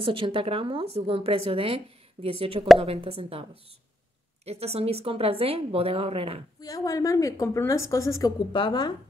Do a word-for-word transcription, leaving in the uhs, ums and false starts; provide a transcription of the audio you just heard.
ochenta gramos, tuvo un precio de dieciocho con noventa centavos. Estas son mis compras de Bodega Aurrera. Fui a Walmart, me compré unas cosas que ocupaba.